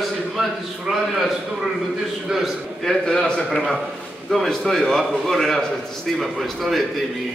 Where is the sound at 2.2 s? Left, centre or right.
Centre.